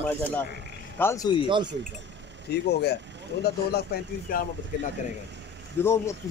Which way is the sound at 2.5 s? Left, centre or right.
Left.